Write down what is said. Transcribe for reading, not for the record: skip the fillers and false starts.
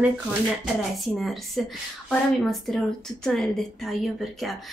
Con Resiners. Ora vi mostrerò tutto nel dettaglio perché